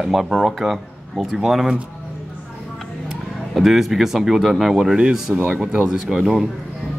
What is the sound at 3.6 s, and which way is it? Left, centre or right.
Speech, centre.